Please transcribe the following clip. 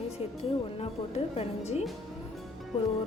சேர்த்து ஒன்றா போட்டு பிணைஞ்சி ஒரு